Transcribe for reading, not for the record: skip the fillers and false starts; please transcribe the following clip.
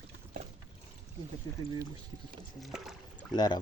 Lara.